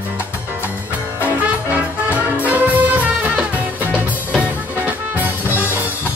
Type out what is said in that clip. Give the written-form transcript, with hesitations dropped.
(no speech)